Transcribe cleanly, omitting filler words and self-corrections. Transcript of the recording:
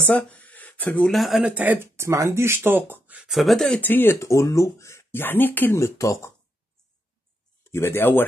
فبيقول لها أنا تعبت، ما عنديش طاقة. فبدأت هي تقول له يعني إيه كلمة طاقة؟ يبقى دي أول.